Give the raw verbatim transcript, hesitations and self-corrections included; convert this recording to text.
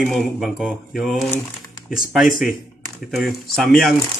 Mumukbang ko, yung spicy. Ito yung Samyang.